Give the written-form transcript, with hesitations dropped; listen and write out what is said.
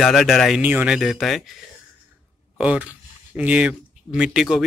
ज़्यादा ड्राई नहीं होने देता है और ये मिट्टी को भी।